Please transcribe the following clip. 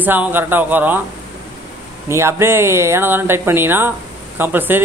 ஆகும், கரெக்டாக உட்காரும். நீங்கள் அப்படியே ஏனோ தானே டைட் பண்ணிங்கன்னா கம்பல்சரி.